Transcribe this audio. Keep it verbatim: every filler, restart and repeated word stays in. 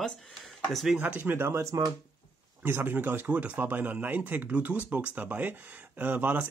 Deswegen hatte ich mir damals mal, das habe ich mir gar nicht geholt, das war bei einer Ninetech Bluetooth-Box dabei, äh, war das